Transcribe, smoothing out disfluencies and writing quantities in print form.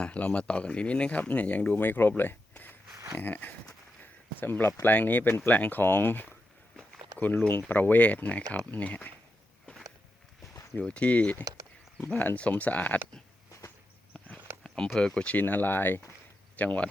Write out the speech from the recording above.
เรามาต่อกันอีกนิดนึงครับเนี่ยยังดูไม่ครบเลย นะฮะ สำหรับแปลงนี้เป็นแปลงของ คุณลุงประเวศนะครับเนี่ยอยู่ที่ บ้านสมสะอาด อำเภอกุชินารายณ์ จังหวัด